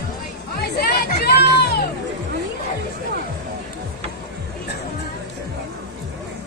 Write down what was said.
Isaiah Joe!